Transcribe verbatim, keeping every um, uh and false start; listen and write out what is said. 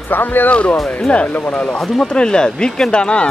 ஃபேமிலியாக தான் வருவாங்க. இல்லை வெளில போனாலும். அது மாத்திரம் இல்லை, வீக்கெண்ட் ஆனால்.